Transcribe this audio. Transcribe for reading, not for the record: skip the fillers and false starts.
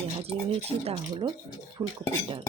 হাজির হয়েছি তা হলো ফুলকপির ডাল।